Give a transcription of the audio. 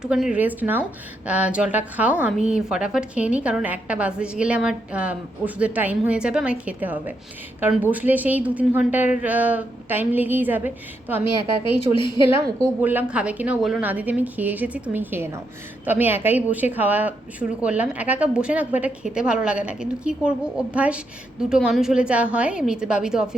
একটুখানি রেস্ট নাও, জলটা খাও, আমি ফটাফট খেয়ে নিই, কারণ একটা বাজে গেলে আমার ওষুধের টাইম হয়ে যাবে, আমায় খেতে হবে, কারণ বসলে সেই 2-3 ঘন্টার টাইম লেগেই যাবে। তো আমি একা একাই চলে গেলাম, ওকেও বললাম খাবে কিনা, ও বললো না দিদি আমি খেয়ে এসেছি, তুমি খেয়ে নাও। তো আমি একাই বসে খাওয়া শুরু করলাম। একা একা বসে না খুব একটা খেতে ভালো লাগে না, কিন্তু কী করবো, অভ্যাস, দুটো মানুষ হলে যা হয়। এমনিতে বাবি তো অফিস।